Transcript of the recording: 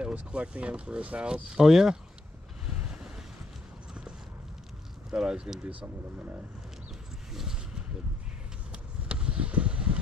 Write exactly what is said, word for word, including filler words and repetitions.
That was collecting them for his house. Oh, yeah? Thought I was gonna do something with them, and I you know, didn't.